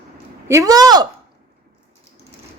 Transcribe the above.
ఇవ్వు.